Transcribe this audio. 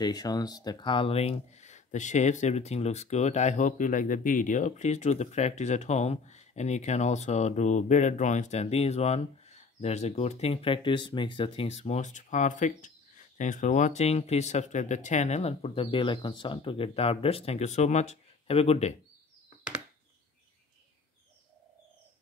The coloring, the shapes, everything looks good. I hope you like the video. Please do the practice at home, and you can also do better drawings than this one. There's a good thing, practice makes the things most perfect. Thanks for watching. Please subscribe the channel and put the bell icon on to get the updates. Thank you so much. Have a good day.